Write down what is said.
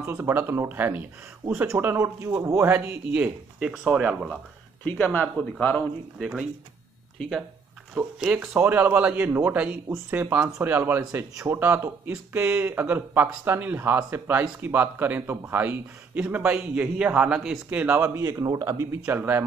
से बड़ा तो नोट है नहीं है, उससे छोटा नोट क्यों वो है जी ये 100 रियाल वाला, ठीक है। मैं आपको दिखा रहा हूँ जी, देख लीजिए, ठीक है। तो 100 रियाल वाला ये नोट है जी, उससे 500 रियाल वाले से छोटा। तो इसके अगर पाकिस्तानी लिहाज से प्राइस की बात करें तो भाई इसमें भाई यही है, हालांकि इसके अलावा भी एक नोट अभी भी चल रहा है।